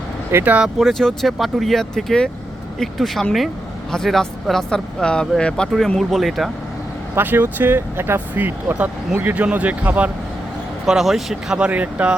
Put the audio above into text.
এটা পড়েছে হচ্ছে পাটুরিয়া থেকে একটু সামনে, হাতের রাস্তার পাটুরিয়া মোড় বলে এটা। পাশে হচ্ছে একটা ফিড, অর্থাৎ মুরগির জন্য যে খাবার করা হয় সে খাবারের একটা।